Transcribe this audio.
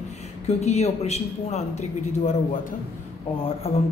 क्योंकि ये ऑपरेशन पूर्ण आंतरिक विधि द्वारा हुआ था और अब हम।